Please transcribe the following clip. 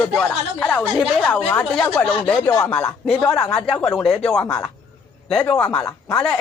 ပြောတာအဲ့ဒါကိုနေပေးတာကိုငါတရက်ခွက်လုံးလဲပြောရမှာလား။နေပြောတာငါတရက်ခွက်လုံးလဲပြောရမှာလား။လဲပြောရမှာလား။ငါလည်း။